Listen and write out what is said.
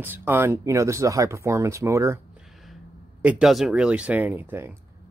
On, you know, this is a high performance motor. It doesn't really say anything.